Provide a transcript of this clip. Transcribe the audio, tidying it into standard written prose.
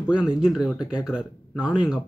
போய் அந்த இன்ஜின் டிரைவர்கிட்ட கேட்குறாரு, நானும் எங்கள்